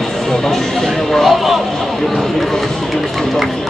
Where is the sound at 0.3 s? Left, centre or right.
Centre.